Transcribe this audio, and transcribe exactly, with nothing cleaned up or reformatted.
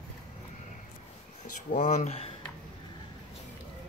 There's one.